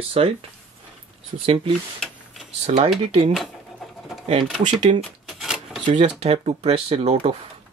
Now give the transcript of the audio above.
Side. So simply slide it in and push it in. So you just have to press a lot of.